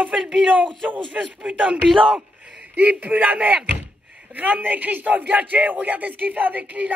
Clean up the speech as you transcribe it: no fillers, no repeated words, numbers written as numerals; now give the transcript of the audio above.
On fait le bilan, si on se fait ce putain de bilan, il pue la merde. Ramenez Christophe Galtier, regardez ce qu'il fait avec Lille.